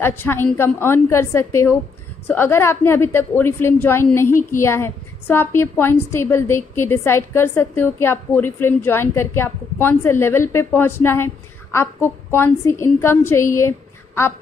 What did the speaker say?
अच्छा income earn कर सकते हो। सो अगर आपने अभी तक ओरिफ्लेम ज्वाइन नहीं किया है, सो आप ये पॉइंट्स टेबल देख के डिसाइड कर सकते हो कि आपको ओरिफ्लेम ज्वाइन करके आपको कौन से लेवल पे पहुंचना है, आपको कौन सी इनकम चाहिए, आप।